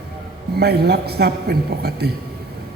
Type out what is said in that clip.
ไม่ลักทรัพย์เป็นปกติ